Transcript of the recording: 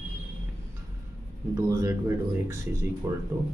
Dou z by dou x is equal to.